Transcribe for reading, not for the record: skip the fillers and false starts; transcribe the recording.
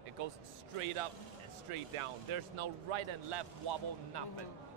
It goes straight up and straight down. There's no right and left wobble, nothing.